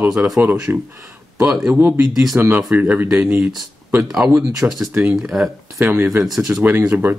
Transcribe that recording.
At a photo shoot, but it will be decent enough for your everyday needs. But I wouldn't trust this thing at family events such as weddings or birthday.